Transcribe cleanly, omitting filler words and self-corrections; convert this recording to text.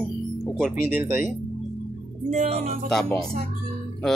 O corpinho dele tá aí? Não, não, tá bom. Saquinho.